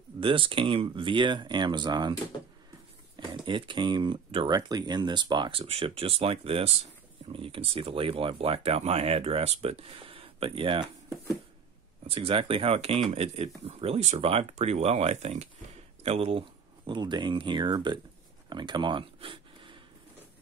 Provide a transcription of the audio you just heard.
This came via Amazon, and it came directly in this box. It was shipped just like this. I mean, you can see the label. I blacked out my address, but yeah, that's exactly how it came. It really survived pretty well, I think. Got a little ding here, but I mean, come on.